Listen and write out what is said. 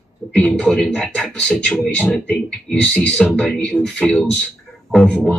Being put in that type of situation, I think you see somebody who feels overwhelmed.